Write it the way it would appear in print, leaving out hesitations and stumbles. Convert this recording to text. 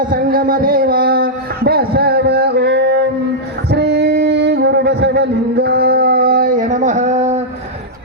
ಸಂಗಮ ದೇವ ಬಸವ. ಓಂ ಶ್ರೀ ಗುರು ಬಸವಲಿಂಗಾಯ ನಮಃ.